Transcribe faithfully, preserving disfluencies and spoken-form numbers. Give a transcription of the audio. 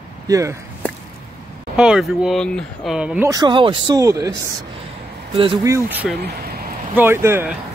Yeah. Hi everyone, um, I'm not sure how I saw this, but there's a wheel trim right there.